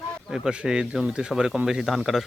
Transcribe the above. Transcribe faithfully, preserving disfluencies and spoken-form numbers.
এপাশে জমিতে সবারই কম বেশি ধান কাটা।